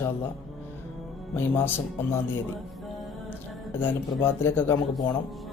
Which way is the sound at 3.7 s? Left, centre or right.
Centre.